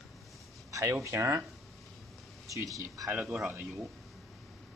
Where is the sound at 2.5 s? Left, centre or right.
Right.